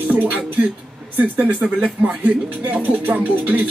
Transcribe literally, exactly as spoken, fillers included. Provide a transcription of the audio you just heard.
So I did. Since then it's never left my hip. I put Rambo Blaze.